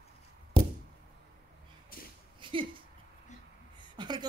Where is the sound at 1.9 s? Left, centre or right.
Left.